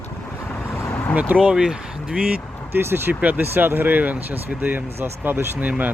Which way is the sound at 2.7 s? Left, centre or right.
Right.